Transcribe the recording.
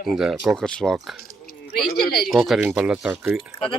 இந்த கோக்கர்ஸ் வாக், கோக்கரின் பள்ளத்தாக்கு.